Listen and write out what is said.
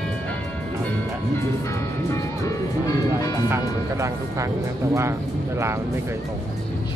เอาอีกแล้ว ระฆังมันก็ดังทุกครั้งนะแต่ว่าเวลามันไม่เคยตรง